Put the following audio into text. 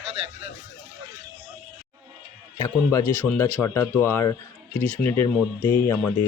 এখন বাজে সন্ধ্যা 6টা, তো আর 30 মিনিটের মধ্যেই আমাদের।